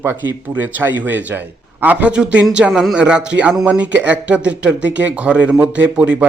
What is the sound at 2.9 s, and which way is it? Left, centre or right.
A man's voice, centre.